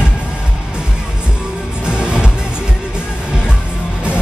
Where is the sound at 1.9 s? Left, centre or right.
Centre.